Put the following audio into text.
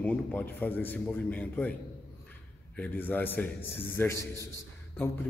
Mundo pode fazer esse movimento aí, realizar esses exercícios. Então,